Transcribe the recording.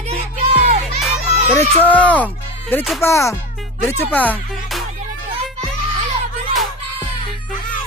Diretso! Diretso pa! Diretso pa!